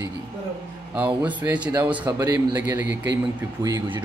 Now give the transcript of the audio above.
او اوس وایي چې دا اوس خبرې لږې لږې کوي، موږ پرې پوهېږو چې.